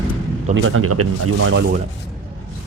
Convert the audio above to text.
ตัวนี้ก็ช่างเจกก็เป็นอายุน้อย100 โลแล้ว